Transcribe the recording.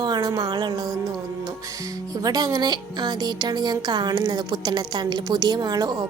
ആണ് മാളുള്ളതെന്ന് തോന്നുന്നു. ഇവിടെ അങ്ങനെ ആദ്യമായിട്ടാണ് ഞാൻ കാണുന്നത്. പുത്തനത്താണിയിൽ പുതിയ മാൾ.